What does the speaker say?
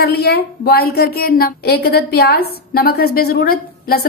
कर लिया है बॉईल करके। एक अदद प्याज, नमक हस्बे ज़रूरत, लहसुन।